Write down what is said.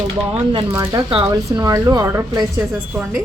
బాగుందన్నమాట. కావాల్సిన వాళ్ళు ఆర్డర్ ప్లేస్ చేసేసుకోండి.